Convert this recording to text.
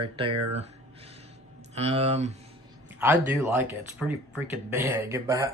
Right there. I do like it. It's pretty freaking big, but